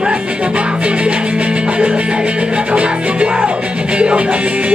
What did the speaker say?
Rest of the monster, yes. I do the same thing that the rest of the world. Feel the